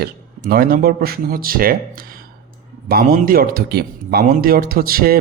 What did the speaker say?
9 নম্বর প্রশ্ন হচ্ছে বামন্দি অর্থ কি? বামন্দি অর্থ হচ্ছে